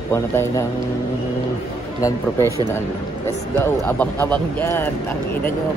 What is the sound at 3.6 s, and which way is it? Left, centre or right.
Speech, centre.